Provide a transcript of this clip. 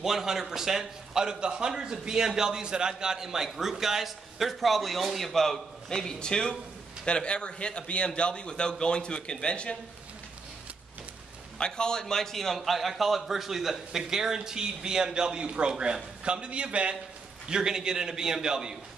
100%. Out of the hundreds of BMWs that I've got in my group, guys, there's probably only about maybe two that have ever hit a BMW without going to a convention. I call it in my team, I call it virtually the guaranteed BMW program. Come to the event, you're going to get in a BMW.